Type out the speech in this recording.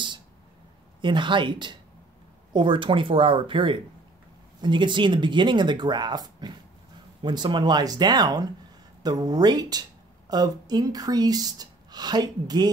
In height over a 24-hour period. And you can see in the beginning of the graph, when someone lies down, the rate of increased height gain.